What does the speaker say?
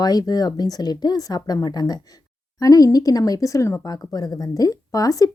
வாய்வு அப்படின்னு சொல்லிட்டு சாப்பிட மாட்டாங்க. ஆனால் இன்றைக்கி நம்ம எபிசோடில் நம்ம பார்க்க போகிறது வந்து பாசி.